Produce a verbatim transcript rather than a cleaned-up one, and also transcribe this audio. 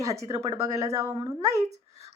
हा चित्रपट बघायला जावा म्हणून? नाहीच.